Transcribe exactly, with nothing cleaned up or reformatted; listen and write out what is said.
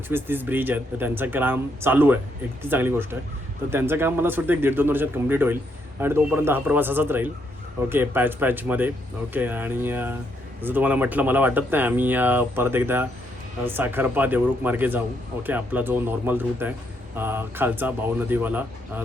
पंचवीस तीस ब्रिज आहेत, तर त्यांचं काम चालू आहे, एक ती चांगली गोष्ट आहे. तर त्यांचं काम मला असं वाटतं एक दीड दोन वर्षात कंप्लीट होईल आणि तोपर्यंत हा प्रवास असाच राहील. Okay, patch पॅचमध्ये. ओके, आणि अं, जसं तुम्हाला म्हटलं, मला वाटत नाही आम्ही अं, परत एकदा अं, साखरपा देवरुख मार्गे जाऊ. ओके, आपला जो नॉर्मल रूट आहे अं, खालचा भाऊ नदीवाला. अं,